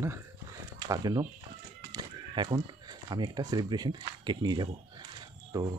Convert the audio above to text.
না, তার জন্য এখন আমি একটা সেলিব্রেশন কেক নিয়ে যাব। তো।